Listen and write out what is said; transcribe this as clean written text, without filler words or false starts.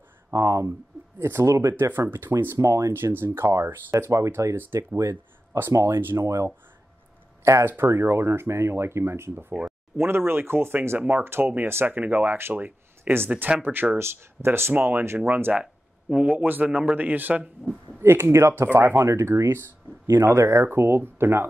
It's a little bit different between small engines and cars. That's why we tell you to stick with a small engine oil as per your owner's manual, like you mentioned before. One of the really cool things that Mark told me a second ago, actually, is the temperatures that a small engine runs at. What was the number that you said? It can get up to 500 degrees. You know, they're air cooled. They're not.